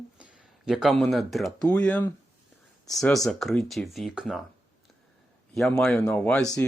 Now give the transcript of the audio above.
Яка мене дратує, це закриті вікна. Я маю на увазі.